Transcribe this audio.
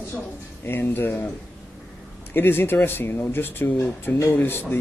And it is interesting, you know, just to notice